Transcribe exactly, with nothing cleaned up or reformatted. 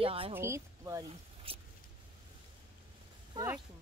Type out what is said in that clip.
Eye hole. Teeth bloody. They're like.